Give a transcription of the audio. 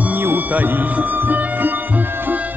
Не утаить.